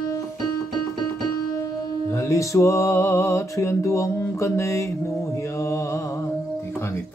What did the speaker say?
Lal Isua thian duam ka neih hnu hian tih kha a ni.